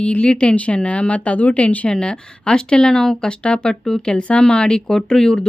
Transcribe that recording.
ಇಲ್ಲಿ ಟೆನ್ಷನ್ ಮತ್ತು ಅದು ಟೆನ್ಷನ್. ಅಷ್ಟೆಲ್ಲ ನಾವು ಕಷ್ಟಪಟ್ಟು ಕೆಲಸ ಮಾಡಿ ಕೊಟ್ಟರು ಇವ್ರು.